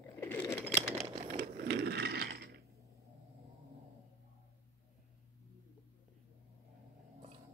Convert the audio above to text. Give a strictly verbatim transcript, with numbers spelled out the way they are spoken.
(no speech)